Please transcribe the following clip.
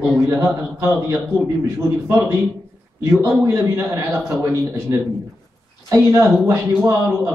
يؤولها، القاضي يقوم بمجهود فردي ليؤول بناء على قوانين أجنبية. أين هو حوار؟